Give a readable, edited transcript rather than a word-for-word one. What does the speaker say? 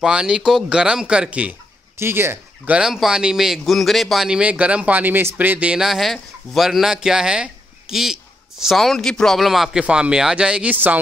पानी को गर्म करके, ठीक है, गर्म पानी में, गुनगुने पानी में, गर्म पानी में स्प्रे देना है, वरना क्या है कि साउंड की प्रॉब्लम आपके फार्म में आ जाएगी।